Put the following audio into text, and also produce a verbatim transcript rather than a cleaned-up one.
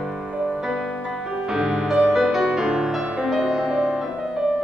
(no speech)